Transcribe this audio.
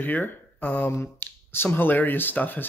Here, some hilarious stuff has